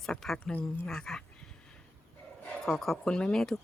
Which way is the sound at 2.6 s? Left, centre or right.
Centre.